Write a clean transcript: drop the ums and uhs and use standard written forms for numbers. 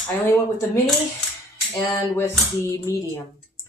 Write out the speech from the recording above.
I only went with the mini and with the medium.